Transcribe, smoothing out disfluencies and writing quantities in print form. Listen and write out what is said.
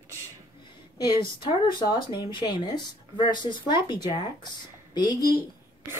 Is Tartar Sauce named Sheamus versus Flappy Jacks, Big E.